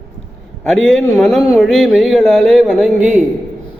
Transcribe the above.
அடியேன் மனம் மொழி மெய்களாலே வணங்கி.